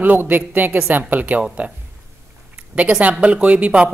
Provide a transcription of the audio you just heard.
लोग देखते हैं कि सैंपल क्या होता है। देखिए, सैंपल कोई भी।